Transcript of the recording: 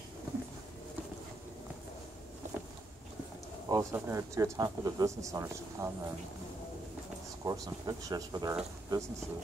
Well, it's definitely a good time for the business owners to come and score some pictures for their businesses.